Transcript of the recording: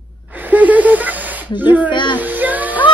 You're so.